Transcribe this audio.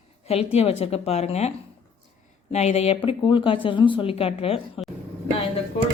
ஹெல்த்தியாக வச்சுருக்க பாருங்கள். நான் இதை எப்படி கூழ் காய்ச்சறதுன்னு சொல்லி காட்டுறேன். நான் இந்த கூழ்.